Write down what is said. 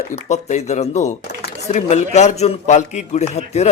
25ರಂದು ಶ್ರೀ ಮಲ್ಲಿಕಾರ್ಜುನ್ ಪಾಲ್ಕಿ ಗುಡಿ ಹತ್ತಿರ.